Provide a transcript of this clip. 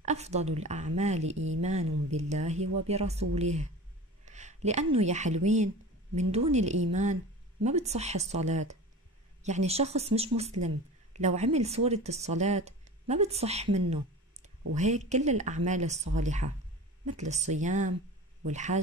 أفضل الأعمال إيمان بالله وبرسوله. لأنه يا حلوين من دون الإيمان ما بتصح الصلاة. يعني شخص مش مسلم لو عمل صورة الصلاة ما بتصح منه. وهيك كل الأعمال الصالحة مثل الصيام والحج.